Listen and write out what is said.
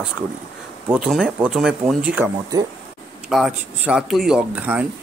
করি। প্রথমে পঞ্জিকা মতে আজ 7ই অঘ্রাণ।